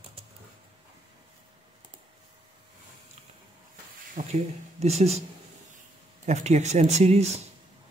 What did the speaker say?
Okay, this is FTX N series.